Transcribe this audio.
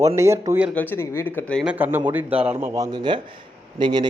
1 year 2 year கழிச்சு நீங்கள் வீடு கட்டுறீங்கன்னா கண்ணை மூடி தாராளமாக வாங்குங்க. நீங்கள்.